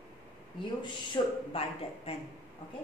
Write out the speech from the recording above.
You should buy that pen. Okay.